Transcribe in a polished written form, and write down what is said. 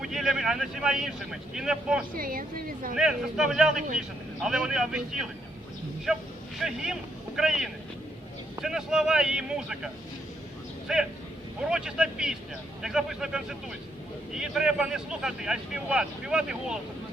Будівлями, а не всіма іншими. І не заставляли їх вішати, але вони обвістили, що гімн України — це не слова і її музика, це урочиста пісня, як записано в Конституції. Її треба не слухати, а співати, співати голосом.